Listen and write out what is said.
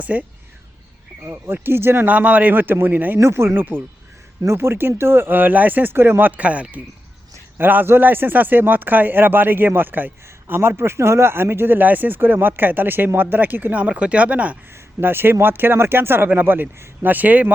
আছে, ওর কী যেন নাম আমার এই মুহূর্তে মনে নাই, নূপুর নূপুর নূপুর কিন্তু লাইসেন্স করে মদ খায় আর কি। রাজও লাইসেন্স আছে, মদ খায়, এরা বারে গিয়ে মদ খায়। আমার প্রশ্ন হলো, আমি যদি লাইসেন্স করে মদ খাই তাহলে সেই মদ দ্বারা কি কোনো আমার ক্ষতি হবে না? না সেই মদ খেলে আমার ক্যান্সার হবে না বলেন? না সেই।